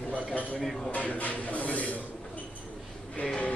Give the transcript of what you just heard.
Qualche altro amico, come dire.